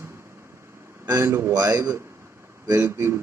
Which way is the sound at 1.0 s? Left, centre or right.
Right.